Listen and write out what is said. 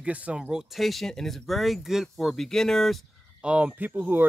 Get some rotation, and it's very good for beginners, people who are